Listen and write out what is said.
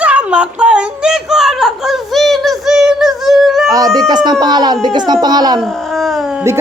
Kasama ko, hindi ko alam kung sino-sino sila. Ah, bigkas ng pangalan, bigkas ng pangalan. Bigkas.